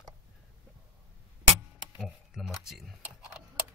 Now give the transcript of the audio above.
哦，那么紧。